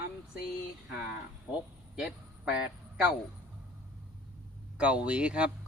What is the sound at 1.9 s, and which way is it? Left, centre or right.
Speech, centre.